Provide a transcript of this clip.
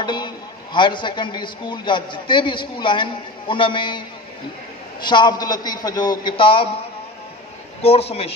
Model higher secondary school جا جتي به اسڪول آهن ان ۾ شاهه عبداللطيف جو ڪتاب ڪورس ۾.